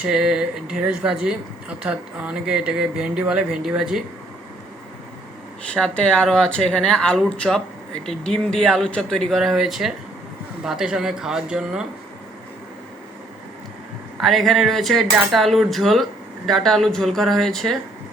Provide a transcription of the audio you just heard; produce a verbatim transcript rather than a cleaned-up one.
ঢেঁড়স ভাজি, অর্থাৎ অনেকে এটাকে ভেন্ডি বলে, ভেন্ডি ভাজি। সাথে আরও আছে এখানে আলুর চপ, এটি ডিম দিয়ে আলুর চপ তৈরি করা হয়েছে ভাতের সঙ্গে খাওয়ার জন্য। আর এখানে রয়েছে ডাটা আলুর ঝোল, ডাটা আলুর ঝোল করা হয়েছে।